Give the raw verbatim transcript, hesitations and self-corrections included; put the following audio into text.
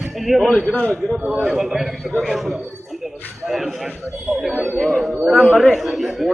ಬರ್ರಿ.